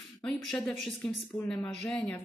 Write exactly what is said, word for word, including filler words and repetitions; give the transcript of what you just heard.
No i przede wszystkim wspólne marzenia.